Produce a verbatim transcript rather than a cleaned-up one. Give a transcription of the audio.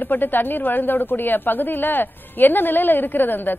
ஏற்பட்டு தண்ணீர் வழிந்தோடக்கூடிய பகுதியில என்ன நிலையில இருக்கிறது அந்த?